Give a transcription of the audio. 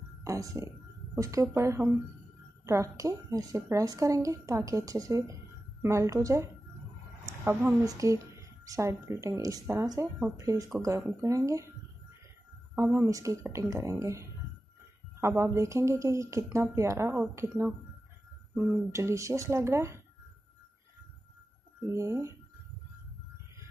ऐसे उसके ऊपर हम रख के ऐसे प्रेस करेंगे ताकि अच्छे से मेल्ट हो जाए। अब हम इसकी साइड पलटेंगे इस तरह से और फिर इसको गर्म करेंगे। अब हम इसकी कटिंग करेंगे। अब आप देखेंगे कि ये कितना प्यारा और कितना डिलीशियस लग रहा है ये।